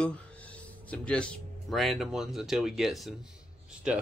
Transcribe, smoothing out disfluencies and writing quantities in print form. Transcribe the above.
Some just random ones until we get some stuff.